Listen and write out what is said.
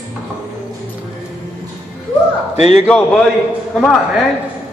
There you go, buddy. Come on, man.